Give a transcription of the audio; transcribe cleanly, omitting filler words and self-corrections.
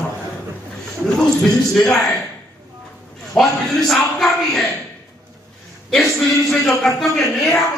पड़ता है। उस बिजनेस मेरा है और बिजनेस आपका भी है। इस बिजनेस में जो कर्तव्य मेरा।